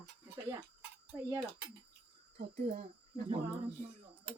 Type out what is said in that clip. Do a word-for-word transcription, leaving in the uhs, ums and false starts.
Vậy à? Vậy à? Thổ tưa. Nó.